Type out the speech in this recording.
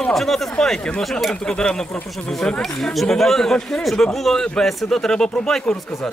Починати з байки. Ну що будемо тако даремно про що говорити? Щоб була бесіда, треба про байку розказати.